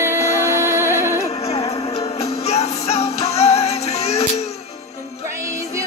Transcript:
Yes, I'll praise you. And praise you.